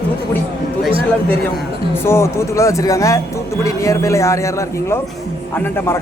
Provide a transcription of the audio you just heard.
தூத்துக்குடி, தூத்துக்குடி எல்லாருக்கும் தெரியும். ஸோ தூத்துக்குடியில் தான் வச்சுருக்காங்க. தூத்துக்குடி நியர்பையில் யார் யாரெல்லாம் இருக்கீங்களோ அண்ணன்ட்ட.